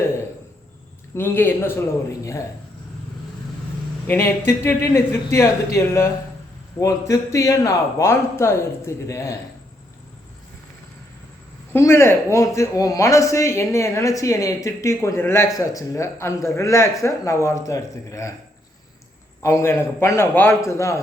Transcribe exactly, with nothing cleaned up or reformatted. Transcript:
நீங்கள் என்ன சொல்ல வர்றீங்க? என்னைய திட்டிட்டு நீ திருப்தியாக இருந்துட்டியல்ல, உன் திருப்தியை நான் வாழ்த்தாக எடுத்துக்கிறேன். உண்மையில உன் தி- உன் மனசு என்னைய நினச்சி என்னைய திட்டி கொஞ்சம் ரிலாக்ஸ் ஆச்சு இல்லை, அந்த ரிலாக்ஸை நான் வாழ்த்தாக எடுத்துக்கிறேன். அவங்க எனக்கு பண்ண வாழ்த்து தான்.